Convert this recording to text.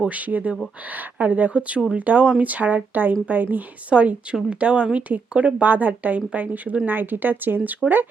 বসিয়ে দেবো। আর দেখো চুলটাও আমি ছাড়ার টাইম পাইনি, সরি চুলটাও আমি ঠিক করে বাঁধার টাইম পাইনি, শুধু নাইটিটা চেঞ্জ করে।